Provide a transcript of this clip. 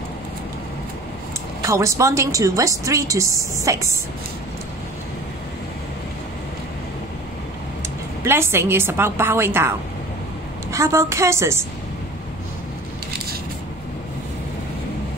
Corresponding to verse 3 to 6. Blessing is about bowing down. How about curses?